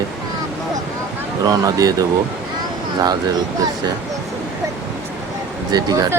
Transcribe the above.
রওনা দিয়ে দেব জাহাজের উদ্দেশ্যে জেটি ঘাটে।